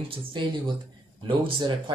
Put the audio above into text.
To failure with loads that are quite